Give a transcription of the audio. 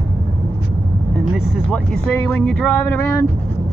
And this is what you see when you're driving around.